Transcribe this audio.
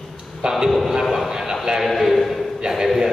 ความที่ผมคาดหวังอันดับแรกก็คืออยากได้เพื่อน